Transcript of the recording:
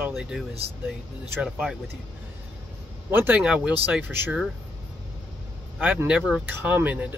All they do is they try to fight with you. One thing I will say for sure, I've never commented.